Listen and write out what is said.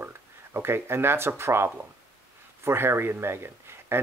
Okay, and that's a problem for Harry and Meghan.